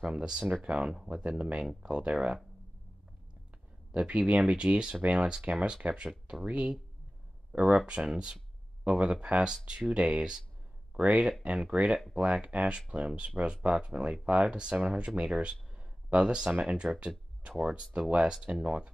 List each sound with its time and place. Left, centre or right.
0.2 s speech: centre
3.9 s speech: right
8.8 s speech: right
11.0 s speech: right